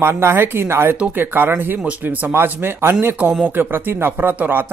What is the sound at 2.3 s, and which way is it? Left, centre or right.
Speech, right.